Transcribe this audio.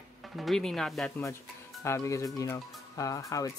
Really not that much because of, you know, how it's